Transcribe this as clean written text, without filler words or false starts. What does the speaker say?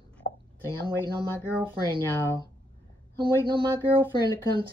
See, I'm waiting on my girlfriend, y'all. I'm waiting on my girlfriend to come.